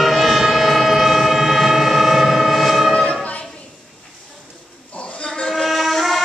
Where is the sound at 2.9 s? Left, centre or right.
Left.